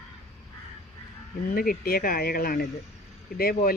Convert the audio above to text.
ഇന്ന് കിട്ടിയ കായകളാണിത്. ഇതേപോലെ.